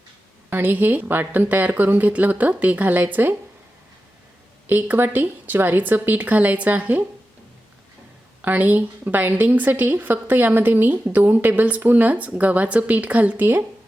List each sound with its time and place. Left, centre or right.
0.5 s a woman's voice: right
4.6 s a woman's voice: right
8.4 s a woman's voice: right